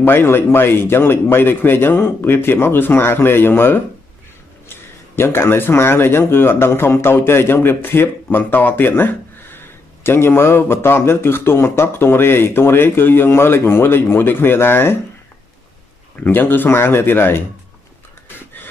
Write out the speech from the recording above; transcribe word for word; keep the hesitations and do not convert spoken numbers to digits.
បីនិងលេខបី អញ្ចឹងលេខបីដូចគ្នា អញ្ចឹងប្រៀបធៀបមកគឺស្មើគ្នា។ យើងមើលអញ្ចឹងករណីស្មើគ្នាអញ្ចឹងគឺអត់ដឹងធំតូចទេ អញ្ចឹងប្រៀបធៀបបន្តទៀតណា។ អញ្ចឹងយើងមើលបន្តទៀតគឺខ្ទង់បន្ទាប់ខ្ទង់រាយ ខ្ទង់រាយគឺយើងមើលលេខប្រាំមួយលេខប្រាំមួយដូចគ្នាដែរ អញ្ចឹងគឺស្មើគ្នាទៀតហើយ។